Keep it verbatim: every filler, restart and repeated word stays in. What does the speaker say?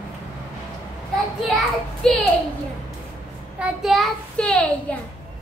Cadê a teia? Cadê a teia?